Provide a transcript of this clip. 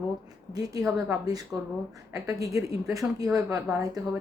Gig কীভাবে publish করব, একটা গিগের ইমপ্রেশন কীভাবে বাড়াইতে হবে।